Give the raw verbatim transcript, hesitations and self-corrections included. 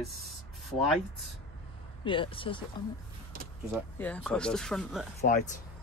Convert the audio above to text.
It's flight. Yeah, it says it on it. Does it? Yeah, across the front there. Flight.